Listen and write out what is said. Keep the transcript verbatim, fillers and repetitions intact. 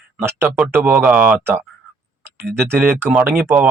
നഷ്ടപ്പെട്ടു പോകാത്ത, യുദ്ധത്തിലേക്ക് മടങ്ങിപ്പോവാ.